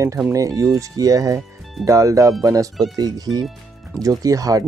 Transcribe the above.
हमने यूज किया है डालडा वनस्पति घी, जो कि हार्ड।